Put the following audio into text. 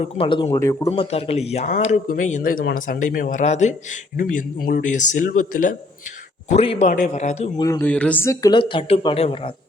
அல்லது உங்களுடைய குடும்பத்தார்கள் யாருக்குமே எந்த விதமான சண்டையுமே வராது. இன்னும் உங்களுடைய செல்வத்தில் குறைபாடே வராது. உங்களுடைய ரிசுக்கில் தட்டுப்பாடே வராது.